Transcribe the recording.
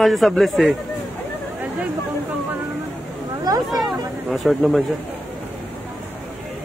Siya sa Bless eh. Ajay, bakongkong ka na naman. Mga short naman siya.